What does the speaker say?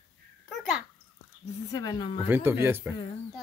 Das ist ja bei normal. Ho vinto Viespe.